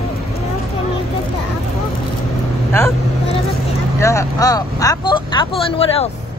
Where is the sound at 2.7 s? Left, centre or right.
Centre.